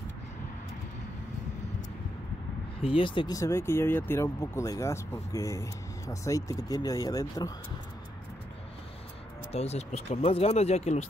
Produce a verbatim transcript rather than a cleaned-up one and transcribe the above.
Y este aquí se ve que ya había tirado un poco de gas porque aceite que tiene ahí adentro. Entonces pues con más ganas, ya que los